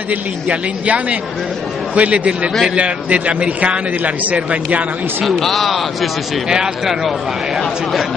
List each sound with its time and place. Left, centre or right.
0.1 s a man's voice: right
5.3 s speech: centre